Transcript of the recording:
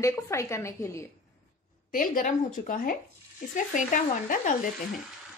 अंडे को फ्राई करने के लिए तेल गरम हो चुका है, इसमें फेंटा हुआ अंडा डाल देते हैं।